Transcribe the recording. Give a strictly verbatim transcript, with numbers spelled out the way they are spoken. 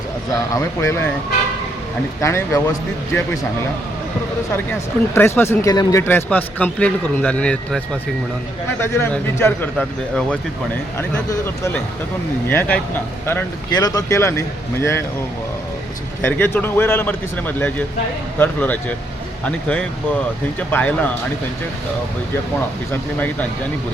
हांवें पळयलां हें आनी ताणें वेवस्थीत जें पळय सांगलां तें बरोबर सारकें आसा. पूण ट्रेसपासींग केलें म्हणजे ट्रेसपास कंप्लेंट करूंक जालें न्ही ट्रेसपासींग म्हणून. ना, ताजेर आमी विचार करतात वेवस्थीतपणे आनी ते करतले. तातूंत हें कांयच ना, कारण केलो तो केला न्ही. म्हणजे स्टेरकेस चडून वयर आयलो मरे तिसरे मजल्याचेर, थर्ड फ्लोराचेर, आनी थंय थंयच्या बायलां आनी थंयचे जे कोण ऑफिसांतली मागीर तांच्यांनी भुरग्यांक.